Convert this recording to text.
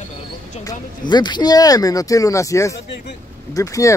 Wypchniemy, no tylu nas jest. Wypchniemy.